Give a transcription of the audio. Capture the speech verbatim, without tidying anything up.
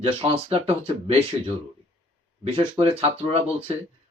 যে সংস্কারটা হচ্ছে বেশি জরুরি। বিশেষ করে ছাত্ররা বলছে।